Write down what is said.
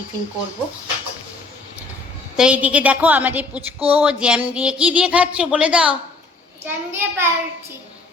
Tiffin করব। তো এইদিকে দেখো আমাদের পুচকো জ্যাম দিয়ে কি দিয়ে খাচ্ছ বলে দাও। জ্যাম দিয়ে পাউরুটি।